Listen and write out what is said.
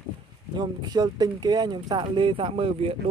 ខ្ញុំខ្ជិលទិញគេខ្ញុំសាកលេសាកមើលវា។